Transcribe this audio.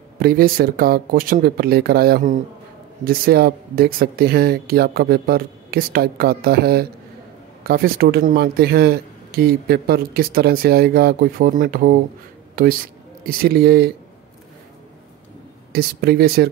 Previous year का question paper लेकर आया हूं, जिससे आप देख सकते हैं कि आपका पेपर किस टाइप का आता है। काफ़ी स्टूडेंट मांगते हैं कि पेपर किस तरह से आएगा, कोई फॉर्मेट हो, तो इसीलिए इस प्रीवियस ईयर।